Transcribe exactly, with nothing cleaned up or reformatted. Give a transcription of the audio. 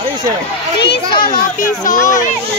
Pisau, pisau.